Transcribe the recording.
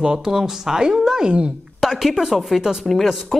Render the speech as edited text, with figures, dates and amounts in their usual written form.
Volto, não saiam daí. Tá aqui, pessoal, feitas as primeiras